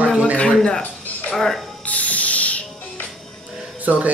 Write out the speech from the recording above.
What kind of art? So, okay.